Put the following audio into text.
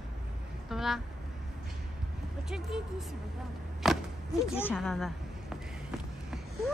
怎么啦？我这弟弟想到的。自己想到的。